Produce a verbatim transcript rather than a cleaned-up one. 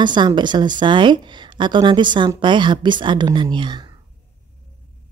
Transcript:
Sampai selesai atau nanti sampai habis adonannya.